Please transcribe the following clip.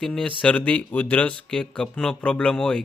શરદી, ઉધરસ કે કફનો પ્રોબ્લેમ હોય.